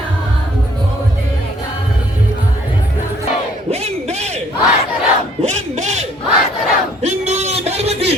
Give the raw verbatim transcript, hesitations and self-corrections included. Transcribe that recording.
वंदे वंदे हिंदू धर्म की.